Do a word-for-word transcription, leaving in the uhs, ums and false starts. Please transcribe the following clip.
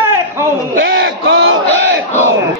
एक हौँ। एक हौँ, एक हौँ।